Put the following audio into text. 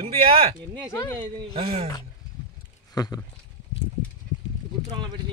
என்ன சரி இது கொடுத்துருவாங்களா போயிட்டு.